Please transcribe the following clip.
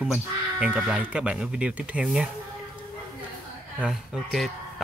Của mình. Hẹn gặp lại các bạn ở video tiếp theo nha. Rồi, ok.